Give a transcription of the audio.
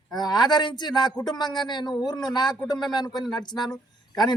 ఆదరించి నా కుటుంబంగా నేను ఊరును నా కుటుంబమే అనుకొని నడిచినాను. కానీ.